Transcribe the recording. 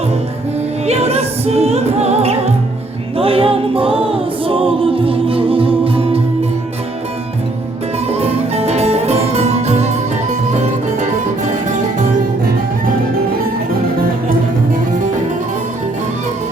Yarasına dayanmaz oldum.